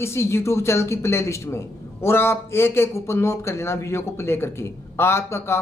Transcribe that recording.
इसी YouTube channel की playlist में, और आप एक एक कूपन नोट कर लेना वीडियो को प्ले करके, आपका काम।